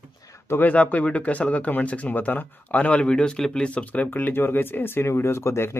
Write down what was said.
तो गाइस आपको वीडियो कैसा लगा कमेंट सेक्शन में बताना। आने वाले वीडियोस के लिए प्लीज़ सब्सक्राइब कर लीजिए और गाइस ऐसे न्यू वीडियोस को देखने।